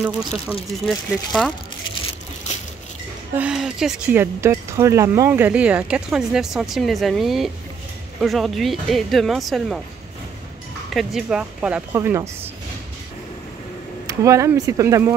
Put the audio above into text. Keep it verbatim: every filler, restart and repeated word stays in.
Un euro soixante-dix-neuf les trois. Euh, qu'est-ce qu'il y a d'autre? La mangue, elle est à quatre-vingt-dix-neuf centimes les amis. Aujourd'hui et demain seulement. Côte d'Ivoire pour la provenance. Voilà mes petites pommes d'amour.